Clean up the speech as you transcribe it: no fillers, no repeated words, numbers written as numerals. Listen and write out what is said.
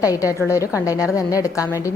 ടൈറ്റായിട്ടുള്ള ഒരു കണ്ടെയ്നർ തന്നെ എടുക്കാൻ വേണ്ടി.